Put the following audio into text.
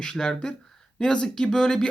Etmişlerdir. Ne yazık ki böyle bir